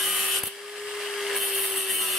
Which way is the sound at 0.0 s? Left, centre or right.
Centre.